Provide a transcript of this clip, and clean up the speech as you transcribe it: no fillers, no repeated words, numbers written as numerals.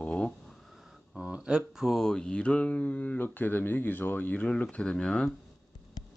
F2를 넣게 되면 여기죠. 2를 넣게 되면.